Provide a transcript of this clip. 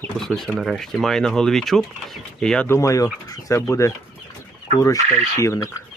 Фокусуйся нарешті. Має на голові чуб, і я думаю, що це буде курочка і півник.